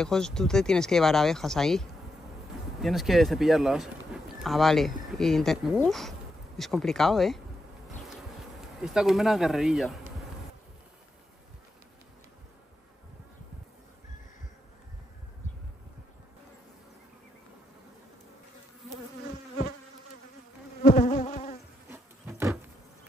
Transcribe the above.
Lejos tú te tienes que llevar abejas ahí. Tienes que cepillarlas. Ah, vale. Uf, es complicado, ¿eh? Esta colmena es guerrerilla.